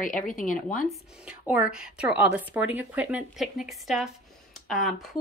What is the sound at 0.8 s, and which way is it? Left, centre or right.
A woman's voice, centre.